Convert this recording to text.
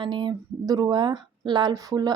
आणि दुर्वा, लाल फुलं.